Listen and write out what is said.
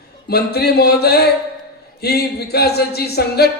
मंत्री महोदय, ही विकासाची संघटना.